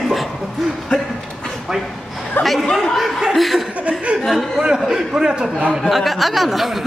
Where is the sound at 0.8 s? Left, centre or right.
Centre.